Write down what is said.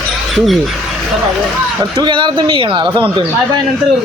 तू घे. पण तू घेणार तर मी घेणार असं म्हणतोय मी. बाय बाय, नंतर.